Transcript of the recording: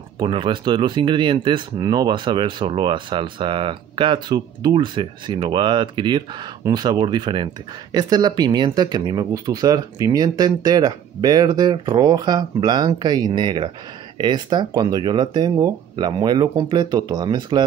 Con el resto de los ingredientes no vas a ver solo a salsa catsup dulce, sino va a adquirir un sabor diferente. Esta es la pimienta que a mí me gusta usar, pimienta entera, verde, roja, blanca y negra. Esta, cuando yo la tengo, la muelo completo, toda mezclada.